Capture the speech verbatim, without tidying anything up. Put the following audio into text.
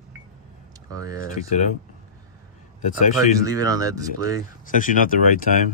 Oh yeah. Check that out. That's actually I'll probably just leave it on that display. Yeah, it's actually not the right time.